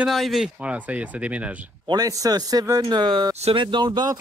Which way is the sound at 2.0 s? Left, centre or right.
Right.